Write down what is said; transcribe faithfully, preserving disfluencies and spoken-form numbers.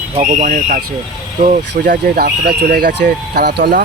ভগবানের কাছে। তো সোজা যে রাস্তাটা চলে গেছে তারাতলা।